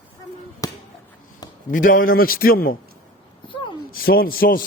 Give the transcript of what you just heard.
Bir daha oynamak istiyor musun? Son. Son son.